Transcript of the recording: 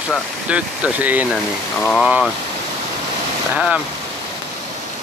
Tyttö siinä, niin oo. Vähän.